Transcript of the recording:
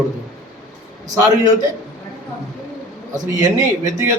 Sir చెబితే అసలు ఇవన్నీ వ్యక్తిగత.